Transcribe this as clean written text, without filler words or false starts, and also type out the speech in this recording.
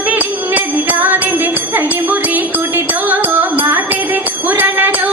ತಿರಿನ್ನದಿ ಗಾವೆಂದೆ ತಗಿ ಮುರಿ ಕುಟಿತೋ ಮಾತೆದೆ ಉರಳರೋ.